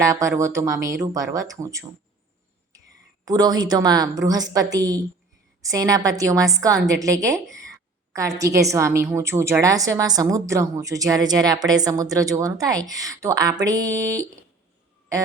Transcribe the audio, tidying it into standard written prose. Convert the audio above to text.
પર્વતોમાં મેરુ પર્વત હું છું. પુરોહિતોમાં બૃહસ્પતિ, સેનાપતિઓમાં સ્કંદ એટલે કે કાર્તિકેય સ્વામી હું છું. જળાશયમાં સમુદ્ર હું છું. જ્યારે જ્યારે આપણે સમુદ્ર જોવાનું થાય તો આપણી.